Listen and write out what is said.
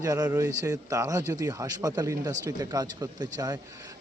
যারা রয়েছে তারা যদি হাসপাতাল ইন্ডাস্ট্রিতে কাজ করতে চায়।